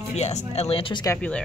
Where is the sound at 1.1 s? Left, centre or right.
Left.